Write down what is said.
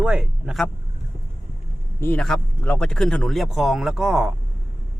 ด้วยนะครับ นี่นะครับ เราก็จะขึ้นถนนเลียบคลองแล้วก็